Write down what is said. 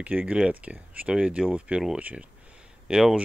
Грядки. Что я делаю в первую очередь? Я уже